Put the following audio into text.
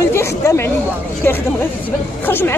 ولدي خدام عليا، كيخدم غير في الزبل، خرج مع.